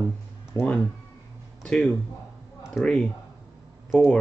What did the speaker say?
1, 2, 3, 4.